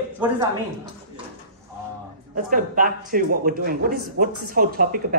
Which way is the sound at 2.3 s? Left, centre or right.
Right.